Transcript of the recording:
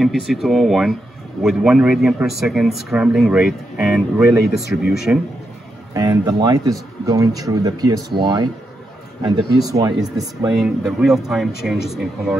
MPC201 with 1 radian per second scrambling rate and Rayleigh distribution, and the light is going through the PSY, and the PSY is displaying the real-time changes in color.